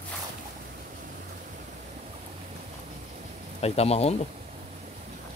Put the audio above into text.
Ahí está más hondo.